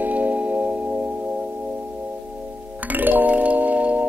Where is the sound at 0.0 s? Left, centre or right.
Right.